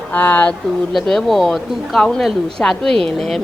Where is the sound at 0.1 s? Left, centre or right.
Left.